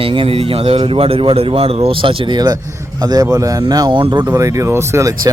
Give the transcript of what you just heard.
ഇങ്ങനെ ഇരിക്കും. അതേപോലെ ഒരുപാട് ഒരുപാട് ഒരുപാട് റോസാ ചെടികൾ, അതേപോലെ തന്നെ on root variety റോസുകൾ,